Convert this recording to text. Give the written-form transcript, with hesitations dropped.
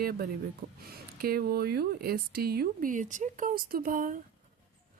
ಬರಿಬೇಕು. KOUSTUBHA, Kaustubha.